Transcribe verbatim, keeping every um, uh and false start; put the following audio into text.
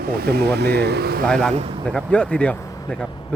โอ้จำนวนนี่หลายหลังนะครับ เยอะทีเดียวนะครับ